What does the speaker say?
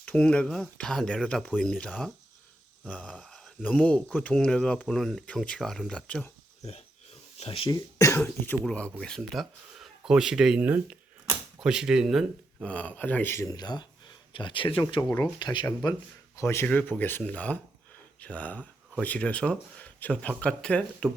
동네가 다 내려다 보입니다. 너무 그 동네가 보는 경치가 아름답죠. 예. 다시 이쪽으로 가보겠습니다. 거실에 있는 화장실입니다. 자, 최종적으로 다시 한번 거실을 보겠습니다. 자, 거실에서 저 바깥에 또